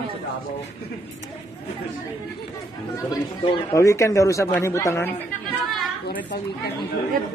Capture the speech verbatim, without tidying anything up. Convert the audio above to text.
Pawikan garusap gani butangan. Pawikan.